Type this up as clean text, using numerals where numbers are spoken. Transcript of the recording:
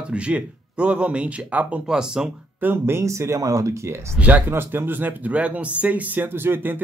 4G, provavelmente a pontuação também seria maior do que essa, já que nós temos o Snapdragon 680.